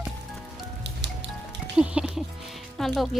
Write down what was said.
มาหลบอยู่